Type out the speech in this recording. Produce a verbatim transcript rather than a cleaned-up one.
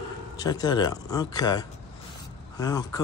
Check that out. Okay. Well, cool.